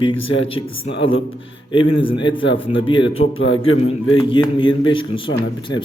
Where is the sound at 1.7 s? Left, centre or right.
Left.